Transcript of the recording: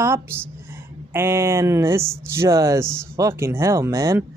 And it's just fucking hell, man.